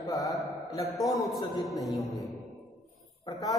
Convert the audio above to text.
पर इलेक्ट्रॉन उत्सर्जित नहीं होंगे। प्रकाश।